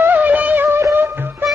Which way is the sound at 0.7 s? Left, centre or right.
Right.